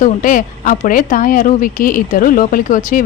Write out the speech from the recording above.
ఉంటే అప్పుడే తాయారు విక్కీ ఇద్దరు లోపలికి వచ్చి.